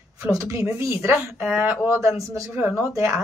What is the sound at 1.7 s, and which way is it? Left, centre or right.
Speech, right.